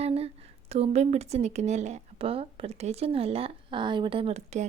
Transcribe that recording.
ആണ് തൂമ്പയും പിടിച്ച് നിൽക്കുന്നതല്ലേ. അപ്പോൾ പ്രത്യേകിച്ചൊന്നുമല്ല, ഇവിടെ വൃത്തിയാ.